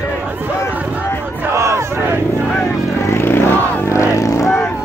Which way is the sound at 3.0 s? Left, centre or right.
Left.